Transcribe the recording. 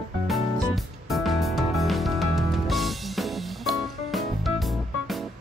여기인가?